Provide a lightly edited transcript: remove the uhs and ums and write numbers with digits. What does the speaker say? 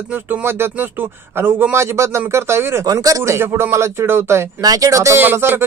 नसतो, मध्यात नसतो आणि उगं माझी बदनामी करताय वीर. कोण करतंय? पुरीच्या पुढे मला चिडवताय. नाही चिडवते. आता मला सारखं.